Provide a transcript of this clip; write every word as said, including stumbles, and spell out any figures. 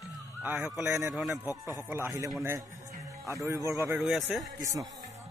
আইসকলে এনেধৰণে ভক্তসকল আহিলে মানে আদৰিবৰ বাবে ৰৈ আছে। কৃষ্ণ।